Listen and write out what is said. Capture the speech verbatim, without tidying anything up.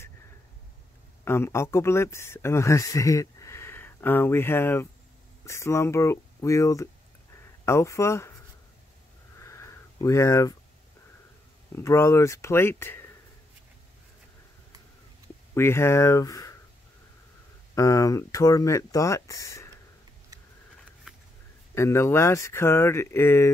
Um, Apocalypse, I'm gonna say it. Uh, we have Slumber Wield Alpha. We have Brawler's Plate. We have um, Torment Thoughts. And the last card is